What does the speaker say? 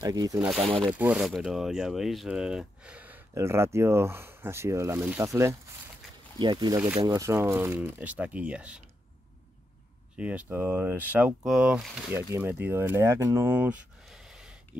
Aquí hice una cama de puerro, pero ya veis, el ratio ha sido lamentable. Y aquí lo que tengo son estaquillas. Sí, esto es sauco y aquí he metido Elaeagnus.